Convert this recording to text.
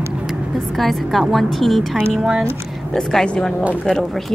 This guy's got one teeny tiny one. This guy's doing real good over here.